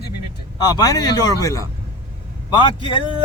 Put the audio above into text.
Minute. ആ, 15 minute കുഴപ്പമില്ല. ബാക്കി എല്ലാ